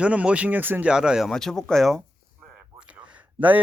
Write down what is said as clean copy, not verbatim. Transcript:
저는 뭐 신경 쓰는지 알아요. 맞춰볼까요? 네, 뭐지요? 나의.